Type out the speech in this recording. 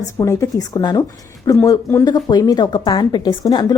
Spoon అయితే తీసుకున్నాను. ఇప్పుడు ముందుగా పొయ్యి మీద ఒక ప్యాన్ పెట్టేసుకుని అందులో